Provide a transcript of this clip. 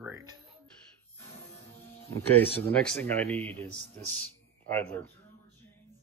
Great. Okay, so the next thing I need is this idler.